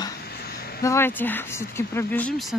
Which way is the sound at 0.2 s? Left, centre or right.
Left.